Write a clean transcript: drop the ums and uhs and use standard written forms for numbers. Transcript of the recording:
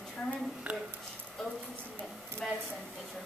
Determine which OTC medicine is your